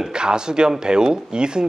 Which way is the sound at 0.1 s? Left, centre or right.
Centre.